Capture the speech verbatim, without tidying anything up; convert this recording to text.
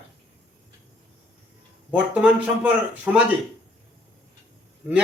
বর্তমান সম্পর্ক সমাজে।